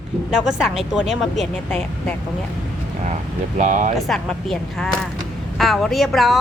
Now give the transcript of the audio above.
เราก็สั่งไอ้ตัวเนี้ยมาเปลี่ยนเนี่ยแตกตรงเนี้ย เรียบร้อย ก็สั่งมาเปลี่ยนค่ะอ้าวเรียบร้อย